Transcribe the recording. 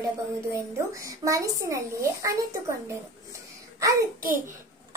ನೋಡಬಹುದು ಎಂದು ಮನಸ್ಸಿನಲ್ಲಿಯೇ ಅನಿತುಕೊಂಡನು. ಅದಕ್ಕೆ.